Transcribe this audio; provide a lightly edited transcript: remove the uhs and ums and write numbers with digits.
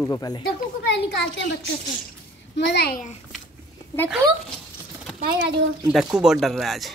को पहले डक्कू को पहले निकालते हैं बच्चों से, मजा आएगा। डक्कू भाई राजू, डक्कू बहुत डर रहा है आज।